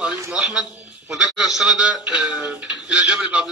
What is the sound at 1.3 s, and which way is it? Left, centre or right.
Speech, centre.